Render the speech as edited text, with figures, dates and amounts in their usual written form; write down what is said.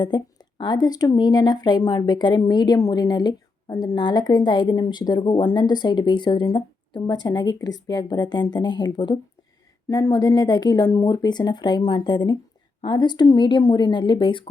ಆದಷ್ಟು ಮೀನನ್ನು ಫ್ರೈ ಮಾಡಬೇಕಾದ್ರೆ ಮೀಡಿಯಮ್ ಉರಿನಲ್ಲಿ ಒಂದು 4ರಿಂದ 5 ನಿಮಿಷದವರೆಗೂ ಒಂದೊಂದು ಸೈಡ್ ಬೇಯಿಸೋದ್ರಿಂದ ತುಂಬ ಚೆನ್ನಾಗಿ ಕ್ರಿಸ್ಪಿಯಾಗಿ ಬರುತ್ತೆ ಅಂತಲೇ ಹೇಳ್ಬೋದು. ನಾನು ಮೊದಲನೇದಾಗಿ ಇಲ್ಲೊಂದು 3 ಪೀಸನ್ನು ಫ್ರೈ ಮಾಡ್ತಾಯಿದ್ದೀನಿ. ಆದಷ್ಟು ಮೀಡಿಯಮ್ ಉರಿನಲ್ಲಿ.